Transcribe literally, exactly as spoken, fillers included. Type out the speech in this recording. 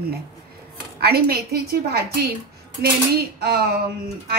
आणि मेथीची भाजी नेहमी.